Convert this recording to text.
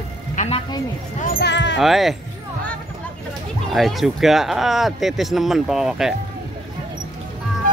Anak ini. Oi. Ayo juga titis nemen pokoknya.